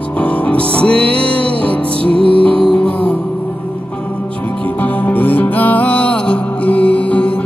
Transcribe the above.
I said too much. We keep not.